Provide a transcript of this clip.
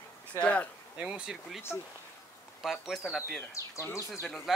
O sea, Claro. En un circulito, Sí. Puesta la piedra, con luces de los lados.